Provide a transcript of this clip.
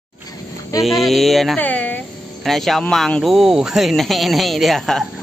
Iya, nah. Anak syamang tu. Naik-naik dia.